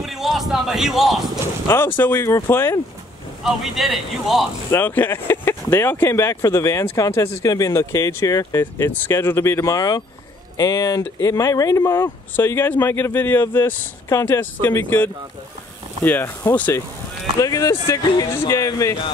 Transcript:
What he lost on, but he lost. Oh, so we were playing? Oh, we did it. You lost. Okay. They all came back for the Vans contest. It's going to be in the cage here. It's scheduled to be tomorrow, and it might rain tomorrow, so you guys might get a video of this contest. It's going to be good. Yeah, we'll see. Look at this sticker he just gave me.